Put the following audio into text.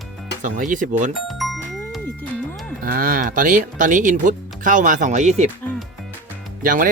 220 โวลต์ เฮ้ยเจ๋งมาก ตอนนี้ input เข้ามา 220 อ่า ยังไม่ได้